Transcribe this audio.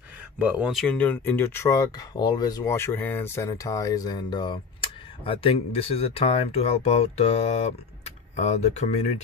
But once you're in your truck, always wash your hands, sanitize, and I think this is a time to help out the community.